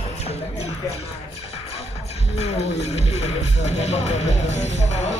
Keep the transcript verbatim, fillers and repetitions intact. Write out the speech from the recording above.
Jó,